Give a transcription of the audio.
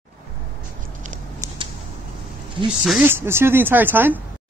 Are you serious? It was here the entire time?